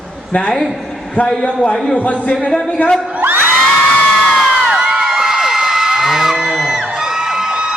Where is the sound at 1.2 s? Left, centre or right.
Left.